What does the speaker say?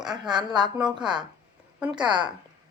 อาหารหลักเนาะค่ะ มันก็